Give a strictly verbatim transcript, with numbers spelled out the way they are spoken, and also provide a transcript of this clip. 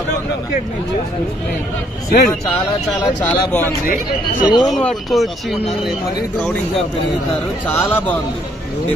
Cinema చాలా చాలా చాలా బాగుంది. ఫోన్ పట్టుకోవచ్చు. క్రౌడ్ ఇంకా పెరుగుతారు. చాలా బాగుంది.